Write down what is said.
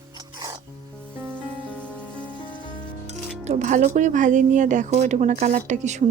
তো ভালো করে ভাজি নিয়ে দেখো এটা কোনো কালারটা কি সুন্দর।